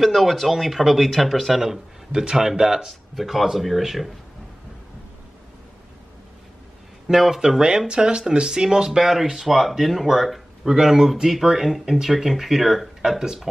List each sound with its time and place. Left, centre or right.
0.0 s speech: centre
2.1 s speech: centre
2.9 s speech: centre
7.1 s speech: centre
9.0 s speech: centre